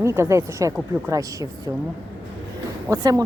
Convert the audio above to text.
Мені здається, що я куплю краще в цьому. Оце.